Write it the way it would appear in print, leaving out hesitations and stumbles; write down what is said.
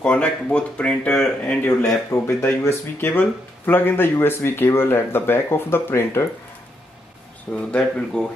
Connect both printer and your laptop with the USB cable. Plug in the USB cable at the back of the printer. So that will go.